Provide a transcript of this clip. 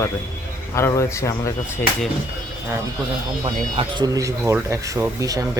পাবেন। আরও রয়েছে আমাদের কাছে যে ইকোজেন কোম্পানির 48 ভোল্ট 120 অ্যাম্পিয়ার।